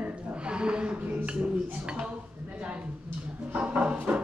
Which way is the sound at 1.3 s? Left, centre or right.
Right.